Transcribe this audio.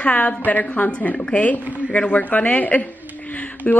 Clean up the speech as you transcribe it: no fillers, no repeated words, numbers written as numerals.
Have better content, okay? We're gonna work on it. We will.